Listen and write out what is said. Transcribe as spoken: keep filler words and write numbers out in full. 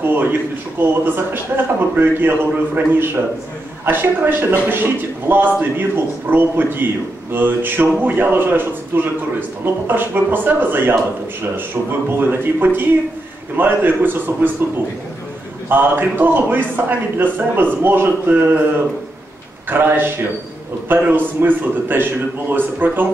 Їх відшуковувати за хештегами, про які я говорив раніше. А ще краще напишіть власний відгук про подію. Чому я вважаю, що це дуже корисно? Ну, по-перше, ви про себе заявите вже, що ви були на тій події і маєте якусь особисту думку. А крім того, ви самі для себе зможете краще переосмислити те, що відбулося протягом.